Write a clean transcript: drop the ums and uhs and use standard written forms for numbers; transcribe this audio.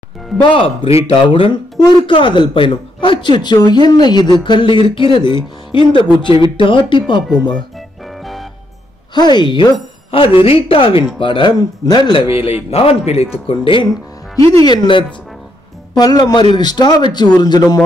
Pop ரீட்டாவுடன் ஒரு காதல் பயணம். அச்சச்சோ, என்ன இது கல் இருக்கிறது? இந்த பூச்சியை விட்டு ஆட்டி பார்ப்போமா? ஐயோ, அது ரீட்டாவின் படம். நல்ல வேளை நான் பிழைத்துக் கொண்டேன். இது என்ன பல்ல மாதிரி இருக்கு, ஸ்டா வச்சு உறிஞ்சணுமா?